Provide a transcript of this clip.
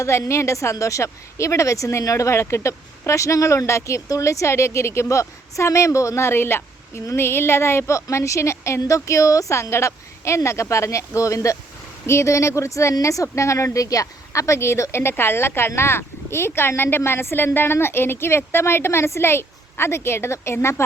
തന്നെ എന്റെ സന്തോഷം. ഇവിടെ വെച്ച് നിന്നോട് വഴക്കിട്ടും പ്രശ്നങ്ങളുണ്ടാക്കിയും തുള്ളിച്ചാടിയൊക്കെ ഇരിക്കുമ്പോൾ സമയം പോകുന്ന അറിയില്ല. ഇന്ന് നീ ഇല്ലാതായപ്പോൾ മനുഷ്യന് എന്തൊക്കെയോ സങ്കടം എന്നൊക്കെ പറഞ്ഞ് ഗോവിന്ദ് ഗീതുവിനെ കുറിച്ച് തന്നെ സ്വപ്നം കണ്ടുകൊണ്ടിരിക്കുക. അപ്പം ഗീതു, എന്റെ കള്ള കണ്ണാ, ഈ കണ്ണന്റെ മനസ്സിലെന്താണെന്ന് എനിക്ക് വ്യക്തമായിട്ട് മനസ്സിലായി. അത് കേട്ടതും എന്നാ.